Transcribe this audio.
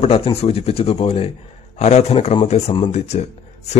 അച്ഛൻ സൂചിപ്പിച്ചതുപോലെ ആരാധനക്രമത്തെ സംബന്ധിച്ച്.